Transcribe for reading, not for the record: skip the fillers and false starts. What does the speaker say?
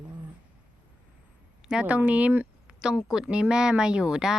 แล้วตรงนี้ตรงกุฏนี้แม่มาอยู่ได้